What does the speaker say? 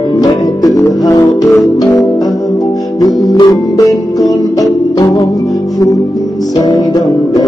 Mẹ tự hào ước ao được luôn bên con ấp ôm phút giây đong đầy.